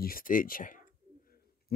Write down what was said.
Встреча.